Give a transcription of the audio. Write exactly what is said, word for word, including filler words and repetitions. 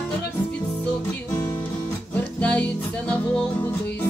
З-під соків вертаються на Волгу до.